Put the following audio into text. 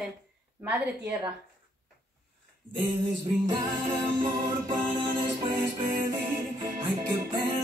Madre Tierra. Debes brindar amor para después pedir. Hay que.